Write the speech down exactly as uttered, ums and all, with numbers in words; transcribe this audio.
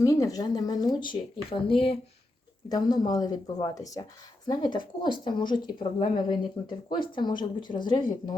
Зміни вже неминучі, і вони давно мали відбуватися. Знаєте, в когось це можуть і проблеми виникнути, в когось це може бути розрив відносин.